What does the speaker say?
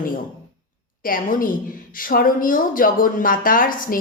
তেমনি স্মরণীয় জগন্মাতার স্নেহ।